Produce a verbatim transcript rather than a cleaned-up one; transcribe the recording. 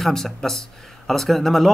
خمسة بس، خلاص كده. إنما اللي هو.